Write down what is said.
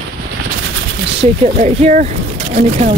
Shake it right here. Any kind of